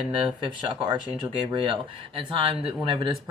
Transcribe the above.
In the fifth chakra, Archangel Gabriel. And time that whenever this